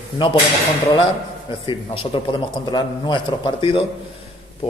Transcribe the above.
No podemos controlar, es decir, nosotros podemos controlar nuestros partidos.